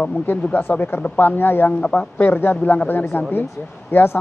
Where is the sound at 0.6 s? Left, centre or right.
Left.